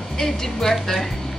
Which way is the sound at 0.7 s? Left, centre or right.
Centre.